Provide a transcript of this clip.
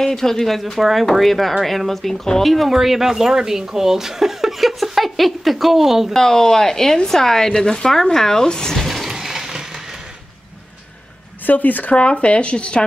I told you guys before, I worry about our animals being cold. I even worry about Laura being cold because I hate the cold. So inside the farmhouse, Sylphie's crawfish, it's time.